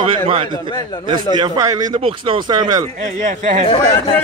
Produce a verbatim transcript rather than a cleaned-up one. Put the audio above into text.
It, man. Well done, well done, well done. Yes, you're finally in the books now, Sir Mel. Hey, yes, yes.